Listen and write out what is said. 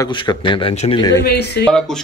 कुछ करते हैं, टेंशन नहीं लेनी, सारा कुछ।